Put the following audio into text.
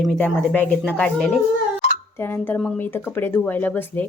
मी त्यामध्ये बॅगेतनं काढलेले. त्यानंतर मग मी इथं कपडे धुवायला बसले.